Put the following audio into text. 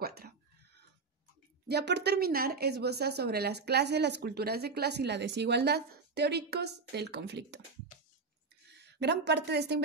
4. Ya por terminar, esboza sobre las clases, las culturas de clase y la desigualdad, teóricos del conflicto. Gran parte de esta